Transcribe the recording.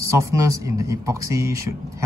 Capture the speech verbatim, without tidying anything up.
Softness in the epoxy should help.